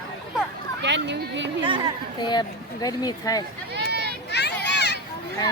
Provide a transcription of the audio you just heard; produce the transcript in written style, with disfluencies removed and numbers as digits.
તે ગરમી થાય.